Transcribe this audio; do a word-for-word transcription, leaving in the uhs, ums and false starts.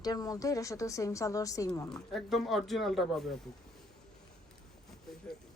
এটার মধ্যে এটার সাথেও সেম সালোয়ার, সেম ওড়না। একদম অরিজিনালটা পাবে আপু।